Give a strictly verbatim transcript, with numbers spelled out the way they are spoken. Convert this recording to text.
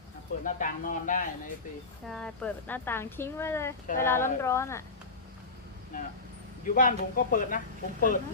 เปิดหน้าต่างนอนได้ใน FC ใช่ เปิดหน้าต่างทิ้งไว้เลย ใช่ เวลาร้อนๆอ่ะ นะอยู่บ้านผมก็เปิดนะ ผมเปิด